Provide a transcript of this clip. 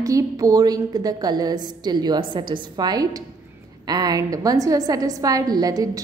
Keep pouring the colors till you are satisfied. And once you are satisfied, let it